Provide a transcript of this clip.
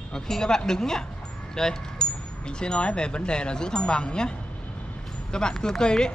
Và khi các bạn đứng nhá, đây mình sẽ nói về vấn đề là giữ thăng bằng nhé. Các bạn cưa cây đấy.